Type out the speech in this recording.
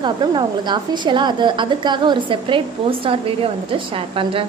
அப்புறம் நான் உங்களுக்கு அஃபிஷியலாக அதுக்காக ஒரு separate post R video வந்துட்டு ஷேர் பண்ணுறேன்.